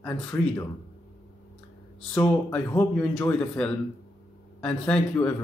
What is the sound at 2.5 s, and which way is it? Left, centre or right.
Speech, centre.